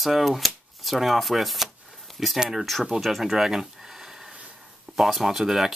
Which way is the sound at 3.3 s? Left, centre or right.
Centre.